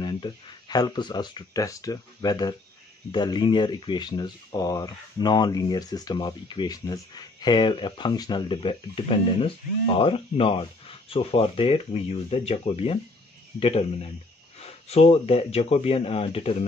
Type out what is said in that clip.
Helps us to test whether the linear equations or non-linear system of equations have a functional dependence or not. So for that we use the Jacobian determinant. So the Jacobian determinant.